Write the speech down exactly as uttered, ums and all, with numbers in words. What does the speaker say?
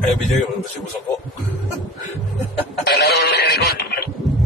Ay, video yun, kasi busok ko. Naroon sa likod.